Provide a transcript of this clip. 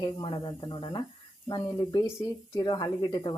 ಹೇಗೆ ಮಾಡೋದಂತ ನೋಡೋಣ. ನಾನಿಲ್ಲಿ ಬೇಯಿಸಿ ಇಟ್ಟಿರೋ ಆಲೂಗೆಡ್ಡೆ.